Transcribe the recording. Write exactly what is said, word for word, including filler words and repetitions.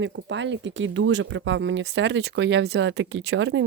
Купальник, який дуже припав мені в сердечко, я взяла такий чорний.